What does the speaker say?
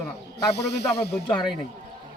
না, তারপরেও কিন্তু আমরা ধৈর্য হারাই নাই।